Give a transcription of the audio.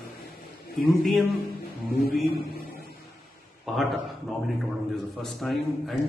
Indian movie పాట nominate అవ్వడం this first time. And.